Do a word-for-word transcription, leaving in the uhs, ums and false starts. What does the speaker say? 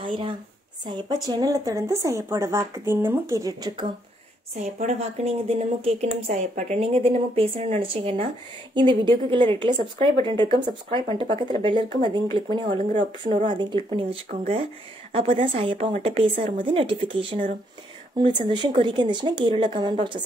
சாய்ராம். சாயப்பா சேனலில் தொடர்ந்து சாயப்போட வாக்கு தினமும் கேட்டுட்ருக்கோம். சாயப்போட வாக்கு நீங்கள் தினமும் கேட்கணும், சாயப்பாட்டை நீங்கள் தினமும் பேசணும்னு நினச்சிங்கன்னா இந்த வீடியோக்கு கீழே red colour subscribe button இருக்கும். சப்ஸ்கிரைப் பண்ணிட்டு பக்கத்தில் பெல் இருக்கும், அதையும் கிளிக் பண்ணி ஆளுங்கிற ஆப்ஷன் வரும், அதையும் கிளிக் பண்ணி வச்சுக்கோங்க. அப்போ தான் சாயப்பா உங்கள்கிட்ட பேச வரும்போது நோட்டிஃபிகேஷன் வரும். உங்களுக்கு சந்தோஷம் குறைக்க இருந்துச்சுன்னா கீழே உள்ள கமெண்ட் பாக்ஸில்.